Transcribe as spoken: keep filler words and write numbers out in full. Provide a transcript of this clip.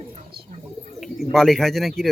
কি- বালি খাইছে না কি রে?